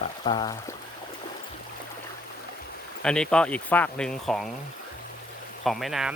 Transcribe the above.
ประปา อันนี้ก็อีกฟากหนึ่งของแม่น้ำ